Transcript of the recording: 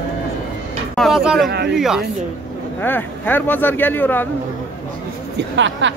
Pazarın günü yaz. He, her pazar geliyor abim.